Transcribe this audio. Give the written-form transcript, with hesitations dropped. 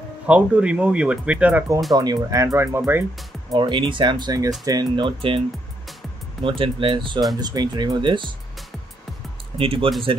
How to remove your Twitter account on your Android mobile or any Samsung S10, Note 10, Note 10 Plus. So I'm just going to remove this. I need to go to